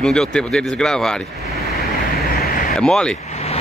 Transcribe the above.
Não deu tempo deles gravarem. É mole?